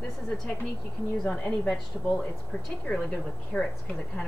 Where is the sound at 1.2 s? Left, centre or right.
Centre.